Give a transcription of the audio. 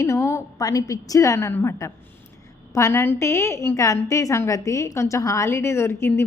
నేను పని పిచ్చిదాన్ని అనమాట. పని అంటే ఇంకా అంతే సంగతి. కొంచెం హాలిడే దొరికింది.